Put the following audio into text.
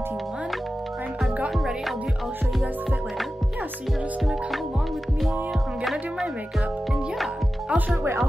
I've gotten ready. I'll show you guys the fit later. Yeah, so you're just gonna come along with me. I'm gonna do my makeup, and yeah, I'll